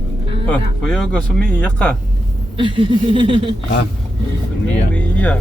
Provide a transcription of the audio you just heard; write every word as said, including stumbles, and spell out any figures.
Oh, Kuya August, umiiyak ka. Ah, Umiiyak.